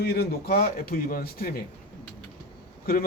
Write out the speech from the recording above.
F1은 녹화, F2번 스트리밍. 그러면.